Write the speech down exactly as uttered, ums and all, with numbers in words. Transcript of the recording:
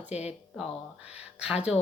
이제 어, 가족.